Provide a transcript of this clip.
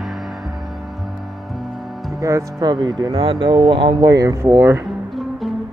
You guys probably do not know what I'm waiting for.